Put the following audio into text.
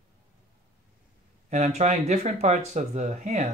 And I'm trying different parts of the hand.